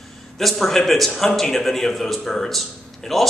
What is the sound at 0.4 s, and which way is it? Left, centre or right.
A man's voice, centre.